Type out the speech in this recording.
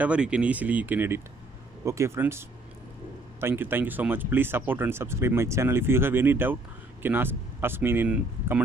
You can easily you can edit. Okay friends, thank you so much. Please support and subscribe my channel. If you have any doubt, you can ask me in comment.